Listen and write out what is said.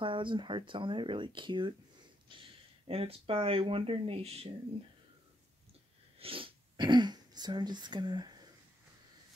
Clouds and hearts on it, really cute. And it's by Wondernation. So I'm just gonna